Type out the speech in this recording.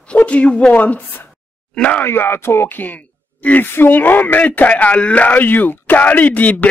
What do you want? Now you are talking. If you wan make I allow you carry the.